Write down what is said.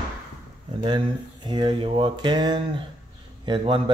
And then here you walk in, you had one